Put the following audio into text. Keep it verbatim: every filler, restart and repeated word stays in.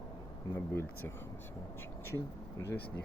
На бильцях. Все, чинь-чинь, вже сніг.